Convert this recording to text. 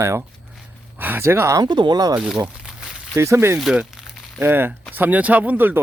아, 제가 아무것도 몰라가지고 저희 선배님들, 예, 3년차 분들도.